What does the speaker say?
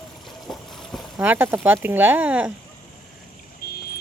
ஆட்டத்தை பார்த்தீங்களா?